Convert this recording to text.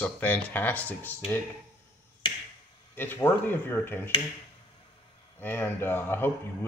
A fantastic stick. It's worthy of your attention, and I hope you